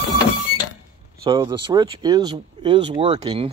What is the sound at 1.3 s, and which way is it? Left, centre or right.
A man's voice, centre.